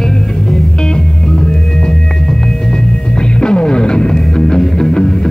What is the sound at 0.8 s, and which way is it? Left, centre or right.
Music, centre.